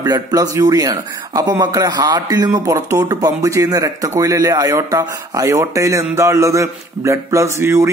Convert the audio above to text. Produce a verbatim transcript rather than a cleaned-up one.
Blood plus urea ആണ്. അപ്പൊ മക്കളെ, ഹാർട്ടിൽ നിന്ന് പുറത്തോട്ട് പമ്പ് ചെയ്യുന്ന രക്തക്കുഴലല്ലേ അയോട്ട? അയോട്ടയിൽ എന്താ ഉള്ളത്? Blood plus urea.